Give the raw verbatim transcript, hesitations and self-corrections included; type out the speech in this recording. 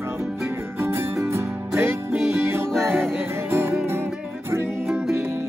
From here. Take me away, bring me.